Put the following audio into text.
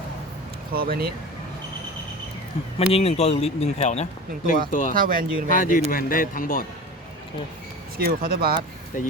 Call ใบนี้ มันยิงหนึ่งตัวหรือหนึ่งแถวนะ หนึ่งตัว หนึ่งตัว ถ้า van ยืน ถ้ายืน van ได้ทั้งบอร์ด Skill counter blast. แต่